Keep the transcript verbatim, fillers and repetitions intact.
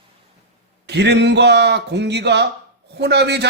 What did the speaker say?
기름과 공기가 혼합이 잘